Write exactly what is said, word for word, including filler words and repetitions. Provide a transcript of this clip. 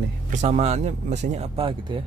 Persamaannya mestinya apa gitu ya.